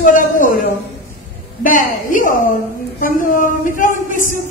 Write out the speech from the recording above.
Lavoro. Beh, io quando mi trovo in queste